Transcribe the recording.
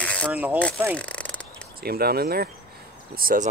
Just turn the whole thing. See them down in there? It says